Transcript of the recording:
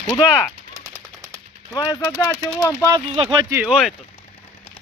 Куда? Твоя задача вон базу захватить. Ой, этот.